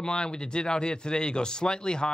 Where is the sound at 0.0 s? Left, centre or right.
Left.